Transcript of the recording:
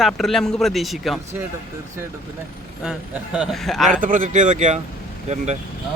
ചാപ്റ്ററിൽ നമുക്ക് പ്രതീക്ഷിക്കാം. തീർച്ചയായിട്ടും, തീർച്ചയായിട്ടും. പിന്നെ അടുത്ത പ്രൊജക്ട് ഏതൊക്കെയാ ചേട്ടന്റെ?